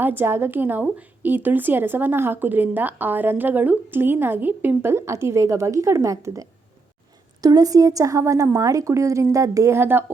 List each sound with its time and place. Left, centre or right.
0.0 s a woman's voice: right